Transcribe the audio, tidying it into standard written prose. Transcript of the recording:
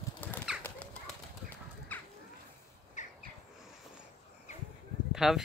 Tabii.